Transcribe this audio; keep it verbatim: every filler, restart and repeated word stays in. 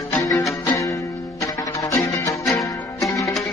(no speech)